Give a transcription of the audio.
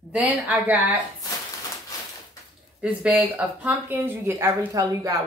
Then I got this bag of pumpkins. You get every color. You got